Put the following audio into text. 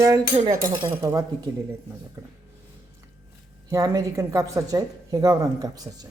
ठेवले आता. हो का, हो का, वाती केलेल्या आहेत माझ्याकडं. हे अमेरिकन कापसाचे आहेत, हे गावरान कापसाचे आहेत.